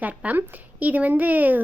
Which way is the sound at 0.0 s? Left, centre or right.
Right.